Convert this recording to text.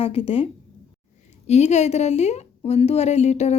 ಆಗಿದೆ. ಈಗ ಇದರಲ್ಲಿ 1.5 ಲೀಟರ್.